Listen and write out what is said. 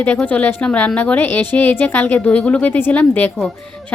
দেখো চলে আসলাম রান্নাঘরে, এসে এই যে কালকে দইগুলো পেতেছিলাম, দেখো।